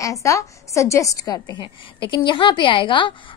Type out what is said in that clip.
ऐसा सजेस्ट करते हैं। लेकिन यहाँ पे आएगा।